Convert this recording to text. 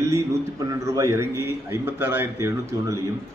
வெள்ளி 112 ரூபாய் இறங்கி 56,701லையும்.